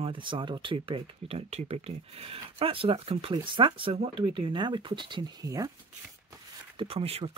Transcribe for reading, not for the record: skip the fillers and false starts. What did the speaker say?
Either side, or too big. You don't too big, do you? Right, so that completes that. So what do we do now? We put it in here. To promise you a